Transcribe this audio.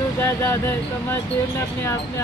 जायदाद है, तो मैं जेब में अपने आप में।